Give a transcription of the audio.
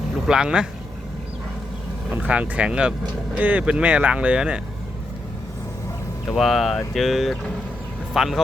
ลูกลังนะ ค่อนข้างแข็งครับ เอ๊ะเป็นแม่ลังเลยนะเนี่ย แต่ว่าเจอ ฟันเข้า